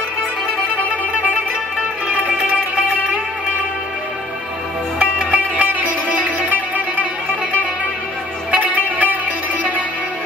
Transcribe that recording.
(no speech)